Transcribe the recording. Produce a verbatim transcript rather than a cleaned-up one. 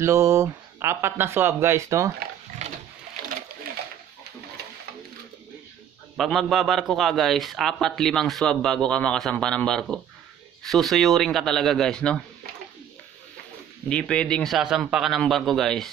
Tatlo, apat na swab guys, no? Pag magbabarko ka guys, apat limang swab bago ka makasampa ng barko. Susuyurin ka talaga guys, no? Hindi pwedeng sasampa ka ng barko guys.